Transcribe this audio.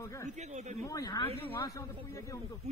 म यहाँ थिएँ, उहाँसँग त पुगेको हुन्थ्यो।